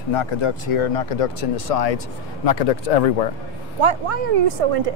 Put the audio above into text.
NACA ducts here, NACA ducts in the sides, NACA ducts everywhere. Why are you so into